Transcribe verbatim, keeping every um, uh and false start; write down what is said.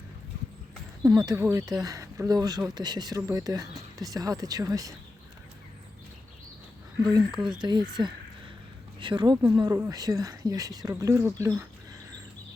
Ну, мотивуєте продовжувати щось робити, досягати чогось. Бо інколи здається, що робимо, ро- що я щось роблю, роблю.